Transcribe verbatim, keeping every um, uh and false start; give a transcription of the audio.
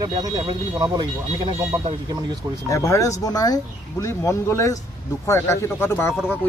বেয়া থাকিলে এভাৰেজ বিল বনাব লাগিব আমি কেনেকৈ গম পাম তাৰ কিমান ইউজ কৰিছে এভাৰেজ বনাই বুলি মন গ'লে দুশ একাশী টকাটো বাৰশ টকা কৰি।